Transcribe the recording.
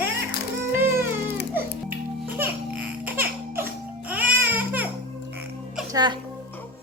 Cha.